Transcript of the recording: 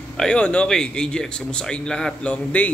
Ayun, okay, KGX, kamusta kayong lahat? Long day.